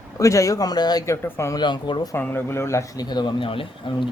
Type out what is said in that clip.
ওকে, যাই হোক, আমরা একটা ফর্মুলা অঙ্ক করবো। ফর্মুলাগুলো লাস্ট লিখে দেবো আমি, নাহলে আমি।